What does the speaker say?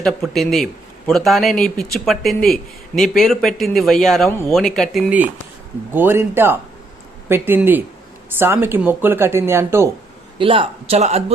పుట్టింది, పుడతానే నీ పిచ్చి పట్టింది, నీ పేరు పెట్టింది వయ్యారం ఓని కట్టింది, గోరింట పెట్టింది, సామికి మొక్కులు కట్టింది అంటూ ఇలా చాలా అద్భుత.